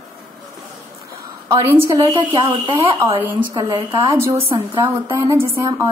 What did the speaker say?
Orange colour का क्या होता है? ऑरेंज कलर का जो संतरा होता है ना, जिसे हम